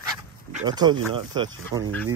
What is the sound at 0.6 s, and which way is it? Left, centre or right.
Speech, centre.